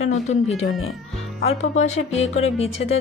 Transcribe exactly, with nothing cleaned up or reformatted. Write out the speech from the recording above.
নতুন ভিডিও নিয়ে। অল্প বয়সে বিয়ে করে বিচ্ছেদের।